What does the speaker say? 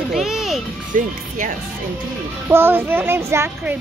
Binks. Binks, yes, indeed. Well, his real name's Zachary.